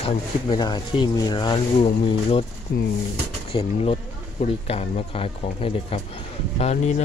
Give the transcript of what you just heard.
ทำคลิปไม่ได้ที่มีร้านรวงมีรถ เข็นรถบริการมาขายของให้เลยครับ ร้านนี้